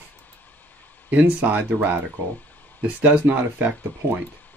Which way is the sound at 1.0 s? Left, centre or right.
Right.